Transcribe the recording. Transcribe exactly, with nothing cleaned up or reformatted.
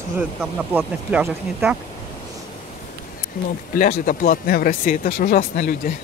Уже там на платных пляжах не так. Но пляжи-то платные в России, это ж ужасно, люди.